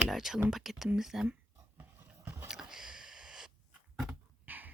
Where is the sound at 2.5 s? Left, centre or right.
Centre.